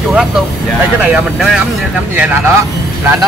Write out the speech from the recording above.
Vô hết luôn. Đây cái này là mình nắm như vậy là đó là nó.